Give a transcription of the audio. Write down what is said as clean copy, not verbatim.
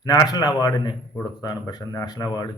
National അവാർഡിന് കൊടുത്തതാണ്. പക്ഷേ നാഷണൽ അവാർഡ്